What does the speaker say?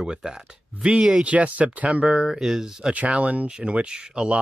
With that. VHS September is a challenge in which a lot